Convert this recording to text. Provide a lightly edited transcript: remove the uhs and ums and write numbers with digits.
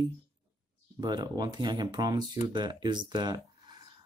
But one thing I can promise you that is that.